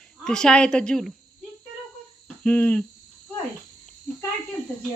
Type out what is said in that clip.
ते शाळेतच जेवलो. इतक्या लवकर? हम्म. होय, काय केलं?